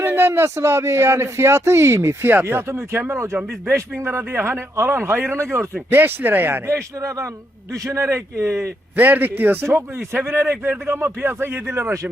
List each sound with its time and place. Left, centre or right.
0.0 s speech: right
7.7 s speech: right
9.0 s speech: right